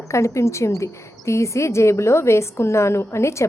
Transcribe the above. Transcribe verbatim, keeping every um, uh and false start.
కనిపించింది. తీసి జేబులో వేసుకున్నాను అని.